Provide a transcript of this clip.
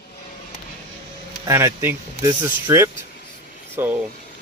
And I think this is stripped, so.